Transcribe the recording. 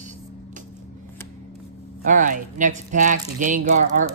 Alright, next pack, the Gengar art.